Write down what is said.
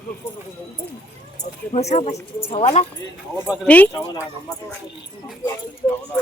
ಹೊಸ ಬಸ್. ರೀ.